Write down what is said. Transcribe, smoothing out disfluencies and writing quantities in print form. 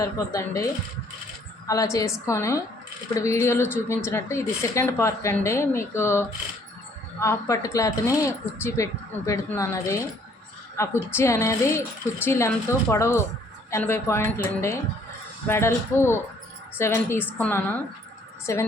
సరిపోద్దండి. అలా చేసుకొని ఇప్పుడు వీడియోలో చూపించినట్టు ఇది సెకండ్ పార్ట్ అండి. మీకు హాఫ్ పట్టు క్లాత్ని కుర్చీ పెడుతున్నాను. అది ఆ కుర్చీ అనేది కుర్చీ లెంత్ పొడవు 80 పాయింట్లు అండి, వెడల్పు 7 తీసుకున్నాను. 7.